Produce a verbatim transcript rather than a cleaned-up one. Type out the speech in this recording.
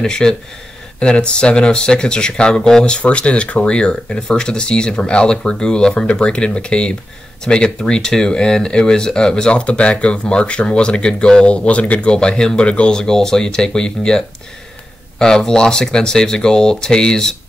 Finish it. And then it's seven oh six, it's a Chicago goal, his first in his career, and the first of the season from Alec Regula from DeBrincat and McCabe to make it three two. And it was uh, it was off the back of Markstrom. It wasn't a good goal. It wasn't a good goal by him, but a goal's a goal, so you take what you can get. Uh, Vlasic then saves a goal. Toews